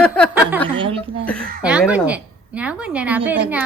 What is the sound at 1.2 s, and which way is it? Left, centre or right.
A woman's voice, centre.